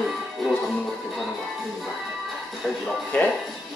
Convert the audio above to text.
잡는 것도 괜찮은 것 같습니다. 이렇게.